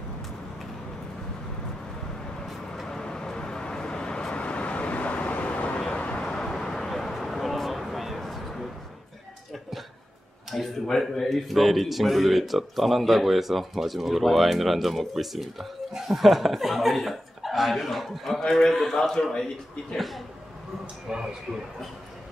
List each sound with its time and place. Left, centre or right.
2.4 s vehicle: centre; by 6.2 s left
6.2 s a sound: centre
10.5 s a man's voice: centre
21.1 s speech: centre